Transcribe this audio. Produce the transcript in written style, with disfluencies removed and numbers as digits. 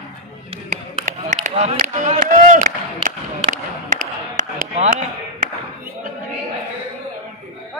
باہر۔